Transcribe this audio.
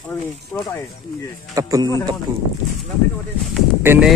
Tebun tebu. Ini.